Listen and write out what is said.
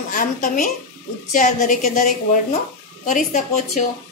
આમ તમે ઉચ્ચાર દરેકે દરેક વર્ડનો કરી શકો છો.